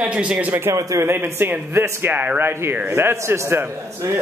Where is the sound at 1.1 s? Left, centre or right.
Right.